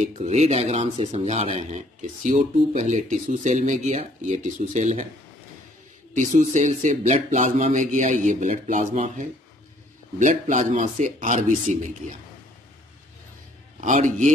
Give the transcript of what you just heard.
एक रे डायग्राम से समझा रहे हैं कि CO2 पहले टिश्यू सेल में गया, ये टिश्यू सेल है, टिश्यू सेल से ब्लड प्लाज्मा में गया, ये ब्लड प्लाज्मा है, ब्लड प्लाज्मा से RBC में गया, और ये।